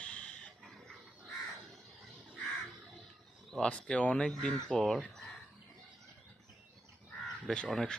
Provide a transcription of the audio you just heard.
তো আজকে অনেক দিন পর বেশ অনেক।